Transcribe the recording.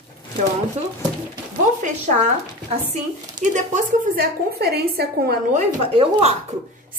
Pronto. Vou fechar assim e depois que eu fizer a conferência com a noiva, eu lacro.